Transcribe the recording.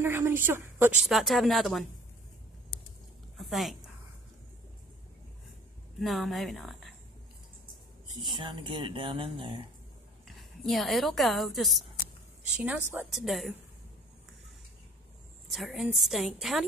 Wonder how many she'll... Look, she's about to have another one. I think. No, maybe not. She's trying to get it down in there. Yeah, it'll go. Just, she knows what to do. It's her instinct. How do